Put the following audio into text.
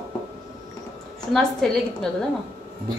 Şunlar sterile gitmiyordu değil mi?